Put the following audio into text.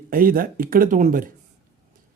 ಐದ ಈ ಕಡೆ ತೊಗೊಂಡು ಬರ್ರಿ.